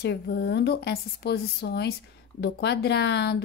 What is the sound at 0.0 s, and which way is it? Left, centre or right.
Speech, left.